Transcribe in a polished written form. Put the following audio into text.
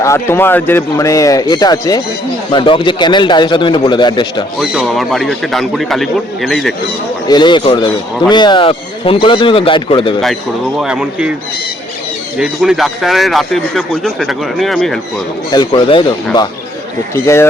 আর তোমার যে মানে এটা আছে, মানে ডগ যে ক্যানেলটা আছে, সেটা তুমি একটু বলে দাও অ্যাড্রেসটা। ওই তো আমার বাড়ি হচ্ছে ডানকুনি কালীপুর, এলেই দেখতে পাবো। এলেই এ করে দেবে। তুমি ফোন করলে তুমি গাইড করে দেবে। গাইড করে দেবো, এমনকি যেটুকুনি ডাক্তারের রাতের ভিতরে প্রয়োজন সেটা নিয়ে আমি হেল্প করে দেবো। হেল্প করে দেয় তো, বাহ, তো ঠিক আছে।